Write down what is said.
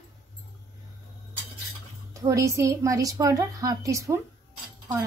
थोड़ी सी मरीच powder half teaspoon और।